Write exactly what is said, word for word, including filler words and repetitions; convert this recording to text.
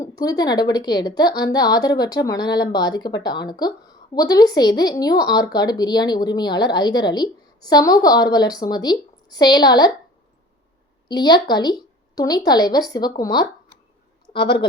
துரித நடவடிக்கை எடுத்த அந்த ஆதரவற்ற மனநலம் பாதிக்கப்பட்ட ஆணுக்கு உதவி செய்து நியூ ஆற்காடு பிரியாணி உரிமையாளர் ஐதர் அலி, சமூக ஆர்வலர் சுமதி, செயலாளர் லியாக் அலி, துணைத் தலைவர் சிவக்குமார் அவர்கள்.